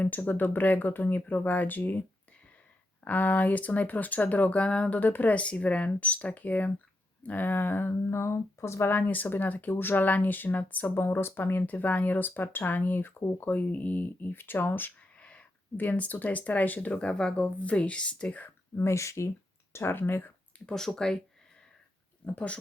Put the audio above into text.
Niczego dobrego to nie prowadzi. A jest to najprostsza droga do depresji wręcz, takie no, pozwalanie sobie na takie użalanie się nad sobą, rozpamiętywanie, rozpaczanie i w kółko i wciąż. Więc tutaj staraj się, droga Wago, wyjść z tych myśli czarnych. Poszukaj.